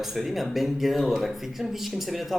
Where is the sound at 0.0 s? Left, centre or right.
Centre.